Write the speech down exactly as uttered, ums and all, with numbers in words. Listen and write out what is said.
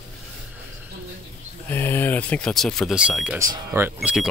And I think that's it for this side, guys. All right, let's keep going.